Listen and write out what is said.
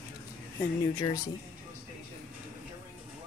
In New Jersey.